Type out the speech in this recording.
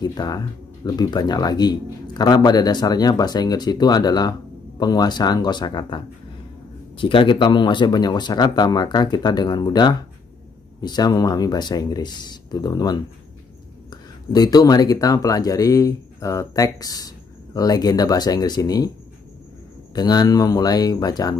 Kita lebih banyak lagi. Karena pada dasarnya bahasa Inggris itu adalah penguasaan kosakata. Jika kita menguasai banyak kosakata, maka kita dengan mudah bisa memahami bahasa Inggris. Itu, teman-teman. Untuk itu mari kita pelajari teks legenda bahasa Inggris ini dengan memulai bacaan.